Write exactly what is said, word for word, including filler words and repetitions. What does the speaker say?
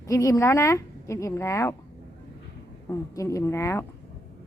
กินอิ่มแล้วนะ กินอิ่มแล้ว อืมกินอิ่มแล้ว